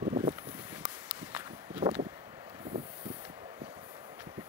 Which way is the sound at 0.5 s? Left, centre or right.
Centre.